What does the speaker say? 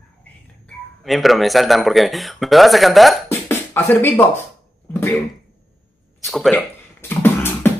Bien, pero me saltan porque... ¿Me vas a cantar? Hacer beatbox. Escúpelo.